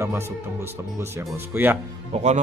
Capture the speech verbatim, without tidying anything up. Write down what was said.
Masuk tembus-tembus ya bosku ya. Pokoknya.